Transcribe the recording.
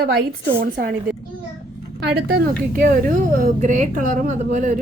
White stones ആണിത്. അടുത്ത നോക്കിക്കേ, ഒരു ഗ്രേ കളറും അതുപോലെ ഒരു